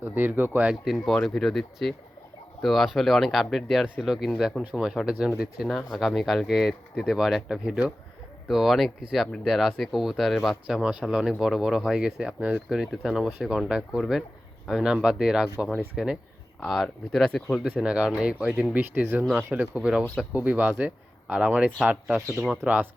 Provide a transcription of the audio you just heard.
তো দীর্ঘ কয়েকদিন পরে ভিডিও দিচ্ছি। তো আসলে অনেক আপডেট দেওয়ার ছিল, কিন্তু এখন সময় শর্টের জন্য দিচ্ছি না। আগামীকালকে দিতে পারে একটা ভিডিও। তো অনেক কিছু আপডেট দেওয়ার আছে। কবুতরের বাচ্চা মাশাআল্লাহ অনেক বড় বড় হয়ে গেছে। আপনারা যদি কেউ নিতে চান অবশ্যই কন্ট্যাক্ট করবেন, আমি নাম্বার দিয়ে রাখবো আমার স্ক্রিনে। আর ভিতরে আজকে খুলতেছে না, কারণ এই কয়েকদিন বৃষ্টির জন্য আসলে খুবই অবস্থা খুবই বাজে। আর আমার এই ছাদটা শুধুমাত্র আজকে।